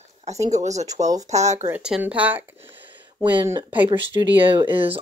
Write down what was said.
I think it was a 12 pack or a 10 pack when Paper Studio is